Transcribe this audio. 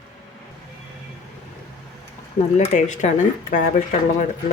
നല്ല ടേസ്റ്റാണ്. ക്രാബ് ഇഷ്ടമുള്ള.